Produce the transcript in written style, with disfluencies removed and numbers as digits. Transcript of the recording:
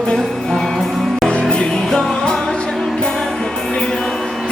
หรือเปล่า ยืนรอฉันแค่คนเดียว